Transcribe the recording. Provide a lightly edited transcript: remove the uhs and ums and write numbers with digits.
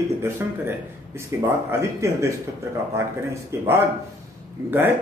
के दर्शन करें। इसके बाद आदित्य हृदय स्तोत्र का पाठ करें। इसके बाद गायत्री।